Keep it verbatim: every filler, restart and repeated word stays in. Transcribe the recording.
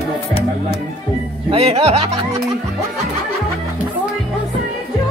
Ay.